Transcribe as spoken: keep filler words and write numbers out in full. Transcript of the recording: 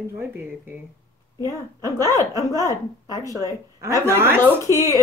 Enjoy B A P. Yeah, I'm glad. I'm glad, actually. I'm I've like not. low-key.